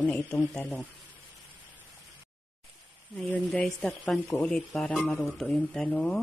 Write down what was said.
Na itong talong. Ngayon guys, takpan ko ulit para maluto yung talong.